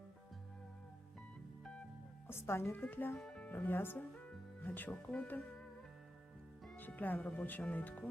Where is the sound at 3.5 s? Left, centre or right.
Left.